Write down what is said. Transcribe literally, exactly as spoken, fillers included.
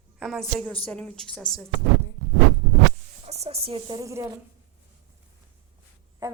Hemen size göstereyim üç x hassasiyetimi. Hassasiyetlere girelim.